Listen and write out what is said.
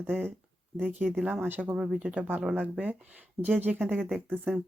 দেখিয়ে দিলাম। আশা করবো ভিডিওটা ভালো লাগবে। যে যেখান থেকে দেখতেছেন।